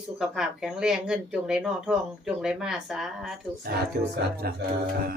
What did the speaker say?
สุขภาพแข็งแรง เงินจงไหลนองทองจงไหลมา สาธุ สาธุครับ สาธุครับ